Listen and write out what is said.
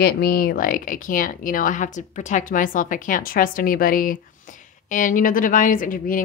Me. Like, I can't, you know, I have to protect myself. I can't trust anybody. And, you know, the divine is intervening.